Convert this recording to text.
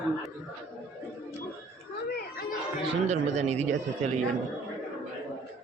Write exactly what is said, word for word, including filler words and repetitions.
સુંદર મજાની જગ્યા છે ચલીએની.